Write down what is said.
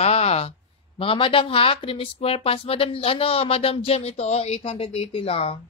Mga madam ha, cream square pants. Madam, ano, Madam Jem, ito oh, 880 lang.